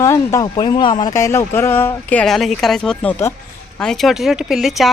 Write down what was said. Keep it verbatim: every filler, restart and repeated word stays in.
धावपळीमुळं आम्हाला काय लवकर केळ्याला हे करायचं होत नव्हतं. आणि छोटी छोटी पिल्ली चार.